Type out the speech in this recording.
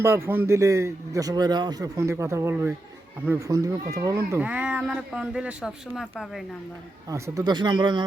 বা ফোন দিলে দর্শক ভাইরা আসলে ফোন দিয়ে কথা বলবে, আপনি ফোন দিবে কথা বলুন তো? হ্যাঁ, আমার ফোন দিলে সব সময় পাবে নাম্বার। আচ্ছা, তো দর্শক নাম্বার আমি।